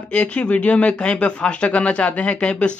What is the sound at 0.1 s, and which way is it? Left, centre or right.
Speech, left.